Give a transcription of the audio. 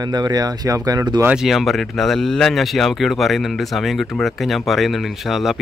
എന്താ പറയുക, ഷിഹാബ് ഖാനോട് ദുആ ചെയ്യാൻ പറഞ്ഞിട്ടുണ്ട്. അതെല്ലാം ഞാൻ ഷിഹാബ് ഖാനോട് പറയുന്നുണ്ട്. സമയം കിട്ടുമ്പോഴൊക്കെ ഞാൻ പറയുന്നുണ്ട് ഇൻഷാ അല്ലാ.